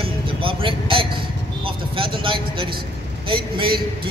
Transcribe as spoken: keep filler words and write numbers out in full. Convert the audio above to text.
The barbaric act of the Father Night, that is eight May.